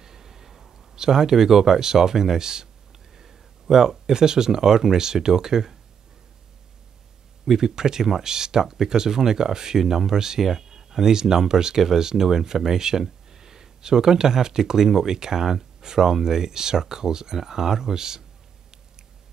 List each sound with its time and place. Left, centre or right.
0.0 s a sound: centre
0.7 s speech: right
7.4 s speech: centre